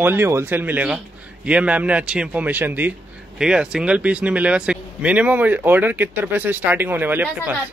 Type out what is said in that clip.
Only wholesale मिलेगा। ये ma'am ने अच्छी इन्फॉर्मेशन दी, ठीक है। सिंगल पीस नहीं मिलेगा। मिनिमम ऑर्डर कितने रुपए से स्टार्टिंग होने वाली है अपने पास?